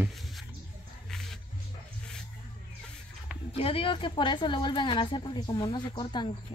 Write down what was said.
Yo digo que por eso le vuelven a nacer, porque como no se cortan.